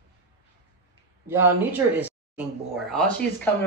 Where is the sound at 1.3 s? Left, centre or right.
Centre.